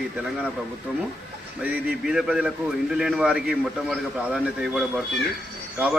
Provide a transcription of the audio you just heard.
తెలంగాణ ప్రభుత్వము. మరి ఇది బీద ప్రజలకు, ఇండ్లు లేని వారికి మొట్టమొదటిగా ప్రాధాన్యత ఇవ్వబడుతుంది. కాబట్టి.